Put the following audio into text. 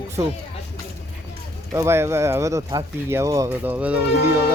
શું તો ભાઈ, હવે તો થાકી ગયા હો. હવે તો વિડીયો.